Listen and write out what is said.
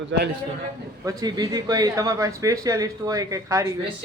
40. પછી બીજી કોઈ તમારી પાસે સ્પેશિયાલિસ્ટ હોય કે ખારી હોય?